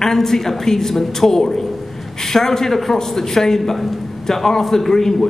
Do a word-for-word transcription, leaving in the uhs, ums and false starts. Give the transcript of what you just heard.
Anti-appeasement Tory, shouted across the chamber to Arthur Greenwood.